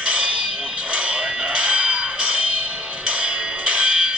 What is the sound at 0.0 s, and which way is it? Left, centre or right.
Fire alarm, right.